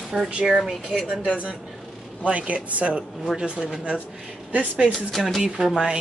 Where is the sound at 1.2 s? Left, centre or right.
Right.